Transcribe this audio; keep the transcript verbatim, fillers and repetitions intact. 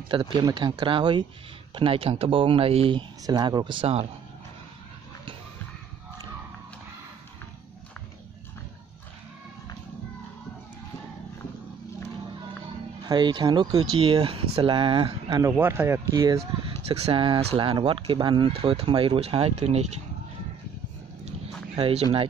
ទិដ្ឋភាពនៅខាងក្រោយផ្នែកខាងត្បូងនៃសាលាគរុកោសល។ ហើយខាងនោះគឺជាសាលាអនុវត្ត ហើយអគារសិក្សាសាលាអនុវត្តគេបានធ្វើថ្មីរួចហើយគឺនេះ។ ហើយចំណែក